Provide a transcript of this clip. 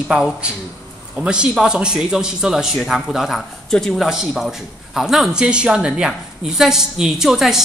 胞质。我们细胞从血液中吸收了血糖、葡萄糖，就进入到细胞质。好，那你今天需要能量，你就在。